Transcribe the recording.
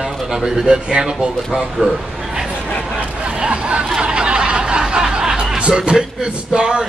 And I'm going to get Hannibal the Conqueror. So take this star.